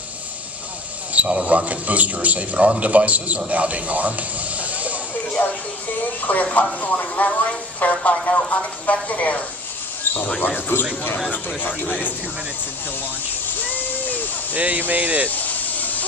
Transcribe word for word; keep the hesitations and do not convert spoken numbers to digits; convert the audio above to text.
Solid rocket booster safe and armed devices are now being armed. P O T T, clear console and memory, verify no unexpected errors. Solid rocket booster cameras being activated. Two minutes until launch. Yeah, you made it.